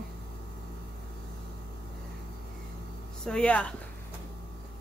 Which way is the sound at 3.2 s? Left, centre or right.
Centre.